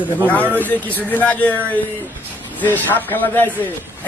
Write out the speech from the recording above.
কারণ ওই যে কিছুদিন আগে ওই যে সাপ খেলা যাইছে।